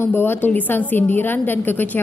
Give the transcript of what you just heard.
Membawa tulisan sindiran dan kekecewaan.